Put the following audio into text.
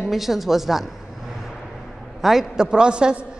Admissions was done. Right? The process.